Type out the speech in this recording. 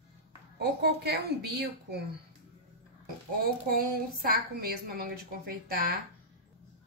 Ou qualquer umbico, ou com o saco mesmo, a manga de confeitar.